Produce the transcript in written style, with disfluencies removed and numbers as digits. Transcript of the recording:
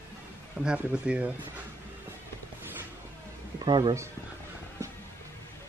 I'm happy with the progress.